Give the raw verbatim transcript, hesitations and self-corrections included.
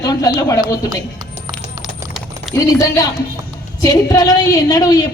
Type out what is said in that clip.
అకౌంట్లలో పడబోతున్నాయి. ఇది నిజంగా చరిత్రలో ఎన్నడూ.